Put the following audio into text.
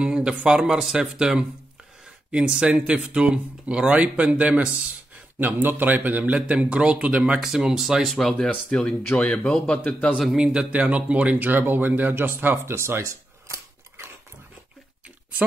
The farmers have the incentive to ripen them as, no, not ripen them, let them grow to the maximum size while they are still enjoyable, but it doesn't mean that they are not more enjoyable when they are just half the size. So.